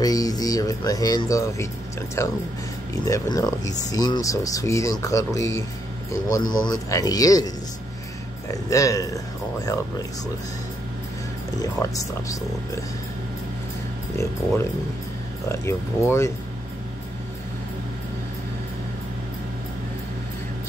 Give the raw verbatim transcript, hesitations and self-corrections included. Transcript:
Crazy, I rip my hand off. He, I'm telling you, you never know. He seems so sweet and cuddly in one moment, and he is. And then all hell breaks loose, and your heart stops a little bit. You're bored of me? Uh, you're bored?